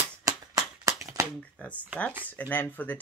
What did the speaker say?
I think that's that. And then for the